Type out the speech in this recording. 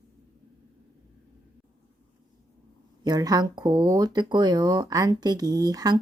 11코 뜨고요. 안뜨기 한